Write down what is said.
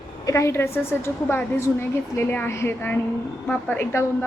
काही ड्रेसेस आहेत जे खूप आधी जुने घेतलेले आहेत आणि एकदा दोनदा.